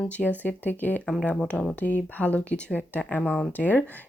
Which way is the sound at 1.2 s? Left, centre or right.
Left.